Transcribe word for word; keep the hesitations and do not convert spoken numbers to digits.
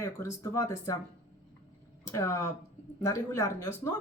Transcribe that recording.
Користуватися е, на регулярній основі.